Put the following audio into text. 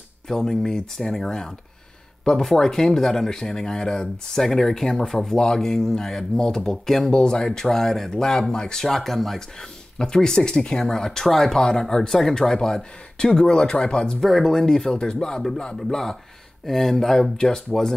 filming me standing around. But before I came to that understanding, I had a secondary camera for vlogging. I had multiple gimbals I had tried. I had lav mics, shotgun mics, a 360 camera, a tripod, our second tripod, two Gorilla tripods, variable ND filters, blah, blah, blah, blah, blah. And I just wasn't